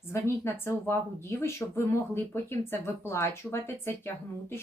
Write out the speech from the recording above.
Зверніть на це увагу, діви, щоб ви могли потім це виплачувати, це тягнути.